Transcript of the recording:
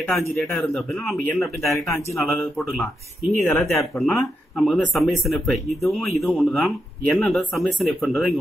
அஞ்சு டேட்டா இருந்து அப்படின்னா நம்ம என்ன அப்படி டைரெக்டாக அஞ்சு நாலு போட்டுக்கலாம். இங்கே இதெல்லாத்தையும் ஆட் பண்ணால் நம்ம வந்து சம்மேசன் எஃப், இதுவும் இதுவும் ஒன்று தான். என்னன்றது சம்மேசன் எஃப்ன்றது இங்கே.